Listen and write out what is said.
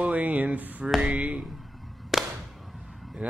And free. And